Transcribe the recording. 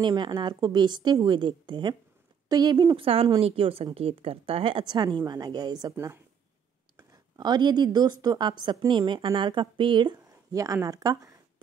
में अनार को बेचते हुए देखते हैं तो ये भी नुकसान होने की ओर संकेत करता है, अच्छा नहीं माना गया ये सपना। और यदि दोस्तों आप सपने में अनार का पेड़ या अनार का